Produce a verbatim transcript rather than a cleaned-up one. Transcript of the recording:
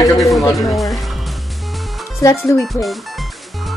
A little bit more. So that's Louis playing.